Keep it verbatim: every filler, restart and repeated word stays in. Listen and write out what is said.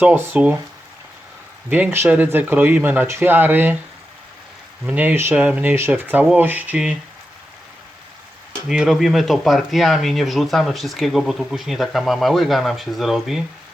Sosu. Większe rydze kroimy na ćwiary, mniejsze, mniejsze w całości. I robimy to partiami, nie wrzucamy wszystkiego, bo tu później taka mamałyga nam się zrobi.